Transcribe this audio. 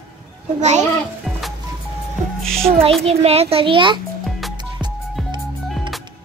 तो गाइस ये मैं करी है।